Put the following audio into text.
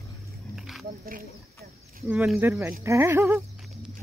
बंदर बैठा है।